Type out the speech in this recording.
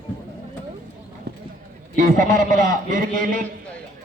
ಈ ಸಮಾರಂಭದ ವೇದಿಕೆಯಲ್ಲಿ.